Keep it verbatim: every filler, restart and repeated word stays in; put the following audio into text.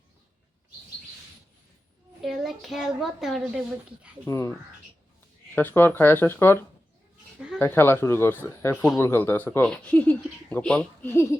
এগুলো খেলবো, তারপরে দেখবো কি খাই। হুম, শেষ কর, খায়া শেষ কর। হ্যাঁ, খেলা শুরু করছে, হ্যাঁ ফুটবল খেলতে আছে কো গোপাল।